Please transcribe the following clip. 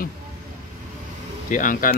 Di angka